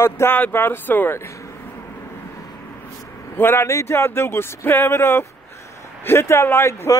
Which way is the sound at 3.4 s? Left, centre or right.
Left.